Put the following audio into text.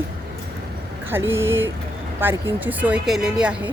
खाली पार्किंगची सोय केलेली आहे.